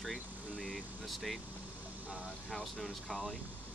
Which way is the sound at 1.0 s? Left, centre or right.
Centre.